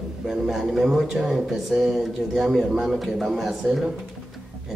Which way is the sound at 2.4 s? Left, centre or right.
Right.